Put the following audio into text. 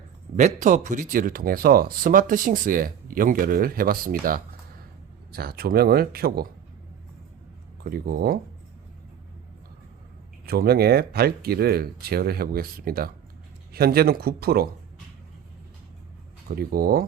메터 브릿지를 통해서 스마트싱스에 연결을 해봤습니다. 자, 조명을 켜고 그리고 조명의 밝기를 제어를 해 보겠습니다. 현재는 9% 그리고